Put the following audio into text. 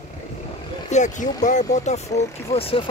E aqui o Bar Botafogo que você